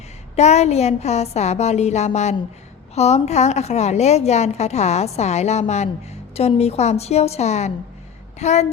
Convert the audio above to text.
ได้เรียนภาษาบาลีรามัญ พร้อมทั้งอักขระเลขยันต์คาถาสายรามัญจนมีความเชี่ยวชาญ ท่าน